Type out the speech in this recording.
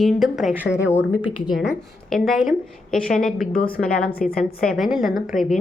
വീണ്ടും പ്രേക്ഷകരെ ഓർമ്മിപ്പിക്കുകയാണ്. എന്തായാലും Asianet big boss Malayalam season 7-ൽ നിന്നും പ്രവീൺ.